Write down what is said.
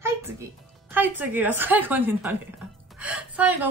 はい次。はい次が最後になるよ。最後。